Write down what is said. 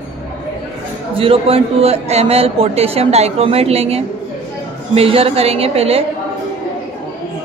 0.2 ml potassium dichromate लेंगे, major करेंगे पहले।